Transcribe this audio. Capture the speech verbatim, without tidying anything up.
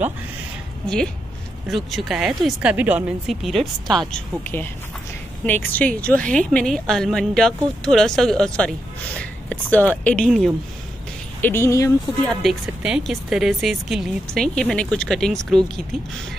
ये रुक चुका है, तो इसका भी dormancy period start हो गया है। नेक्स्ट ये जो है, मैंने अलमंडा को थोड़ा सा, sorry it's adenium, adenium को भी आप देख सकते हैं किस तरह से इसकी लीव्स हैं। ये मैंने कुछ कटिंग्स ग्रो की थी।